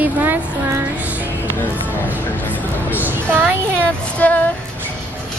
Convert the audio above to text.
Bye, Flash. Bye, hamster.